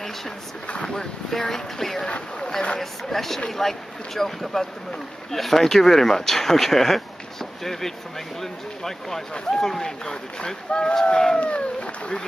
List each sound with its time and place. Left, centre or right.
1.3 s speech: centre
2.0 s speech: left
2.8 s speech: centre; by 11.3 s left
11.3 s speech: left